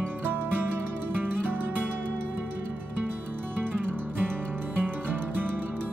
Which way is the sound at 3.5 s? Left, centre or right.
Right.